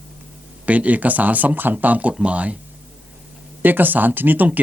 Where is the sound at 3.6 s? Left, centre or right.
Right.